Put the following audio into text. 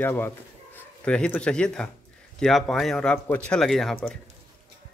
क्या बात है। तो यही तो चाहिए था कि आप आएँ और आपको अच्छा लगे यहाँ पर।